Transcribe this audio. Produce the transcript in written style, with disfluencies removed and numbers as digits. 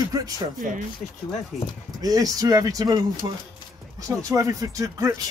Grip strength though. It's too heavy. It is too heavy to move, but it's not too heavy for to grip.